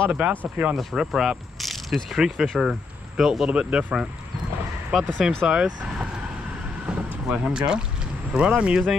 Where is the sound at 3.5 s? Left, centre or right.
Right.